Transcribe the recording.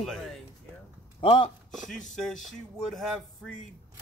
Huh? She said she would have freed.